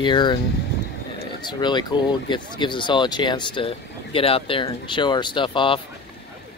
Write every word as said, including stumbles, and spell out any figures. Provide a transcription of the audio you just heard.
Here, and it's really cool. It gets, gives us all a chance to get out there and show our stuff off.